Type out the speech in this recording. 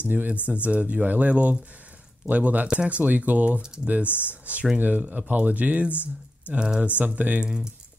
New instance of UILabel. Label.text will equal this string of apologies, something.